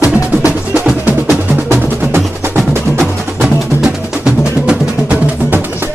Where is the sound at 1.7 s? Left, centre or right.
Right.